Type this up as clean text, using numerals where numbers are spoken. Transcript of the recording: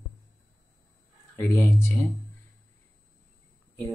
Ready ஆயிடுச்சு. இது.